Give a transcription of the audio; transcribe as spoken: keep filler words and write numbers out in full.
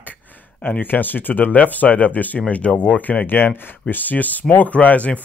And you can see to the left side of this image, they're working again. We see smoke rising.